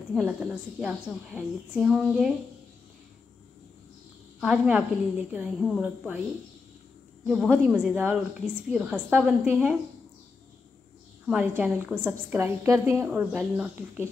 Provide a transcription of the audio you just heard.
अल्लाह ताला से कि आप सब खैरियत से होंगे। आज मैं आपके लिए लेकर आई हूँ मुर्ग पाई, जो बहुत ही मज़ेदार और क्रिस्पी और ख़स्ता बनते हैं। हमारे चैनल को सब्सक्राइब कर दें और बेल नोटिफिकेशन।